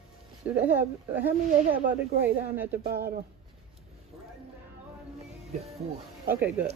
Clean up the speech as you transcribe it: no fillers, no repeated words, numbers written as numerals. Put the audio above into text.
Do they have, how many they have of the gray down at the bottom? You got four. Okay, good.